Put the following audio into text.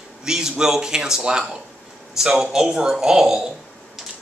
These will cancel out. So overall,